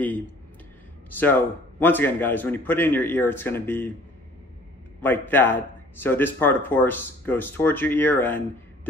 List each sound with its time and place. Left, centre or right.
1.1 s a man's voice: centre
5.0 s a man's voice: centre